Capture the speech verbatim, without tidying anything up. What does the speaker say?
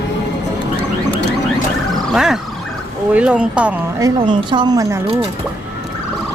มา โอ้ยลงป่อง เอ้ยลงช่องมันนะลูก